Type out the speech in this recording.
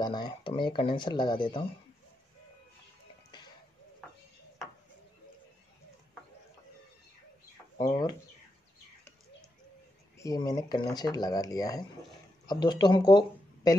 लगाना है। तो मैं ये कंडेंसर लगा देता हूँ। और ये मैंने कंडेंसर लगा लिया है। अब दोस्तों हमको पहले